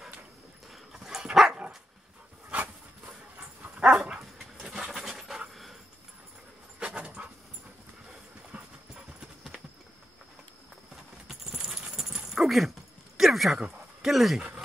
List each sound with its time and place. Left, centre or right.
0.7 s dog: centre
3.6 s dog: right
4.2 s dog: centre
7.2 s dog: centre
11.2 s a sound: centre
12.3 s dog: centre
13.2 s a sound: centre
13.6 s speech: centre